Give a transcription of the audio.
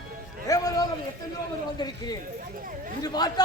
தேவலோகம் எத்தனையோ முறை வந்திருக்கிறேன். இன்று பார்த்தா.